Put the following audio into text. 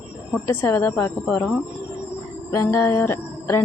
முட்டை சேவை தான் பார்க்க போகிறோம். வெங்காயம்.